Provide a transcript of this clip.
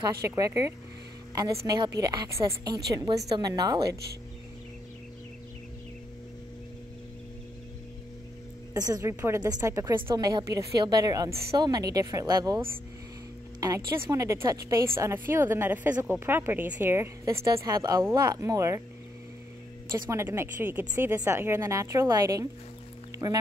Akashic Record, and this may help you to access ancient wisdom and knowledge. This is reported this type of crystal may help you to feel better on so many different levels. And I just wanted to touch base on a few of the metaphysical properties here. This does have a lot more. Just wanted to make sure you could see this out here in the natural lighting. Remember,